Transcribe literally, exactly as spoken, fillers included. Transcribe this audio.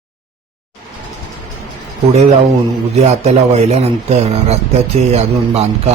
पुढे जाऊन उजव्या हाताला वळल्यानंतर रस्त्याचे अजून बांधकाम.